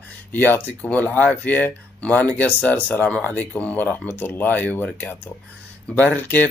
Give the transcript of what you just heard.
يعطيكم العافية، ما نقصر. السلام عليكم ورحمة الله وبركاته. بهر الكيف.